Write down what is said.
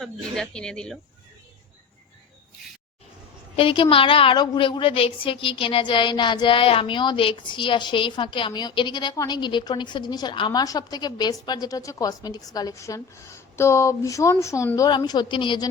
সব দিদা কিনে দিল। এদিকে মারা আরো ঘুরে ঘুরে দেখছে কি কেনা যায় না যায়, আমিও দেখছি। আর সেই ফাঁকে আমিও এদিকে দেখো অনেক ইলেকট্রনিক্সের জিনিস। আর আমার সব থেকে বেস্ট পার্ট যেটা হচ্ছে কসমেটিক্স কালেকশন, তো ভীষণ সুন্দর। আমি সত্যি নিজের জন্য।